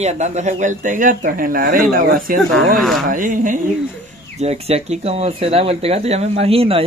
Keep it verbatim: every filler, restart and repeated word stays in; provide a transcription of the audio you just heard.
Dándose vuelta de gatos en la arena o haciendo hoyos ahí, ¿eh? Yo, si aquí como se da vuelta de gato, ya me imagino.